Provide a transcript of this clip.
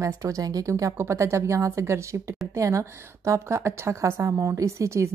Invest हो जाएंगे, क्योंकि आपको पता है जब यहाँ से घर शिफ्ट करते हैं ना तो आपका अच्छा खासा अमाउंट इसी चीज़।